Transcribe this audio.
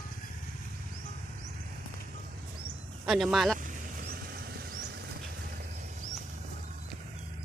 อ่ะเดี๋ยวมาละ